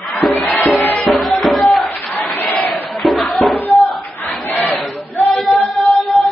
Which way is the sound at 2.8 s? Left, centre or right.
Centre.